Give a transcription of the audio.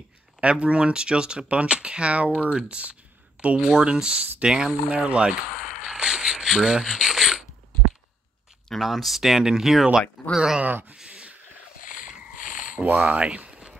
Everyone's just a bunch of cowards. The warden's standing there like, bruh. And I'm standing here like, bruh. Why?